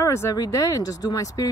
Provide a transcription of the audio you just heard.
Hours every day and just do my spiritual.